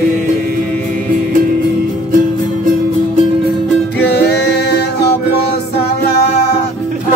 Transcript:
Apa salah?